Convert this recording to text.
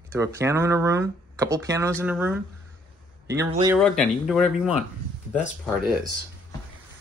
Throw a piano in a room, a couple pianos in a room. You can lay a rug down. You can do whatever you want. The best part is,